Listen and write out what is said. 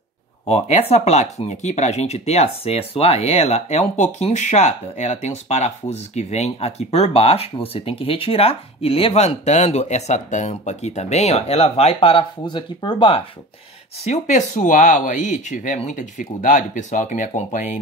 Ó, essa plaquinha aqui, pra gente ter acesso a ela, é um pouquinho chata. Ela tem uns parafusos que vêm aqui por baixo, que você tem que retirar. E levantando essa tampa aqui também, ó, ela vai parafuso aqui por baixo. Se o pessoal aí tiver muita dificuldade, o pessoal que me acompanha aí.